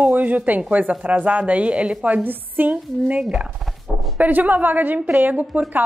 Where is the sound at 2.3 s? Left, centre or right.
Right.